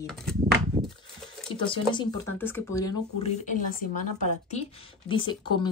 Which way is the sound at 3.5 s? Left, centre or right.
Left.